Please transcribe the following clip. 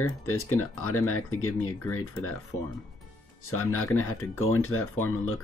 That's going to automatically give me a grade for that form. So I'm not going to have to go into that form and look.